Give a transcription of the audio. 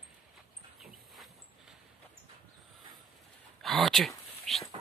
Chodź.